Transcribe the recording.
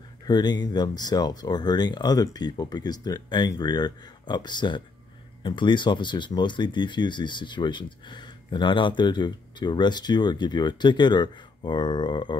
Hurting themselves or hurting other people because they're angry or upset. And police officers mostly defuse these situations. They're not out there to arrest you or give you a ticket or